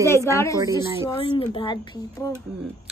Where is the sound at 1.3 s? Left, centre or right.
Centre.